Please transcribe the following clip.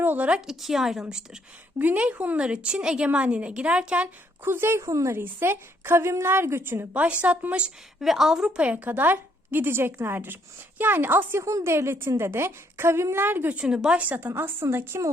Olarak ikiye ayrılmıştır. Güney Hunları Çin egemenliğine girerken Kuzey Hunları ise kavimler göçünü başlatmış ve Avrupa'ya kadar gideceklerdir. Yani Asya Hun Devleti'nde de kavimler göçünü başlatan aslında kim